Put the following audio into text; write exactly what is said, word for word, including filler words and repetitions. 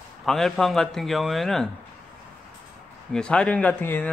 방열판 같은 경우에는 이게 사륜 같은 경우에는.